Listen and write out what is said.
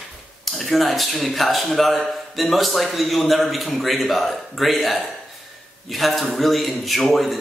If you're not extremely passionate about it, then most likely you'll never become great at it. You have to really enjoy the